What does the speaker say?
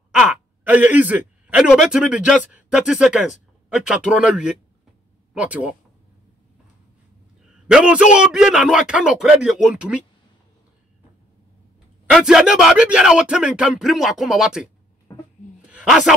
A ɛyɛ easy. Ɛne ɔbɛtumi de just 30 seconds atwa torɔ no awie na ɔte hɔ. Na mmom sɛ wɔbie n'ano aka nɔkorɛ deɛ, wɔntumi. Enti ɛnɛ baabi biara a wote me nka, mpirim wakoma wate. Asa.